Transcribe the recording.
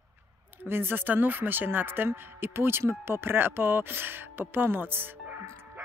Więc zastanówmy się nad tym i pójdźmy po pomoc.